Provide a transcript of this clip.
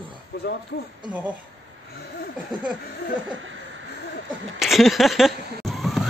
W porządku? No.